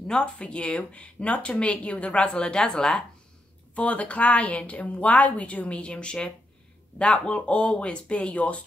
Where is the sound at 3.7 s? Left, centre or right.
Left.